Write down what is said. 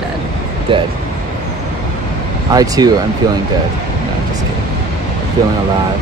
Dead. Dead. I too am feeling dead. No, just kidding. I'm feeling alive.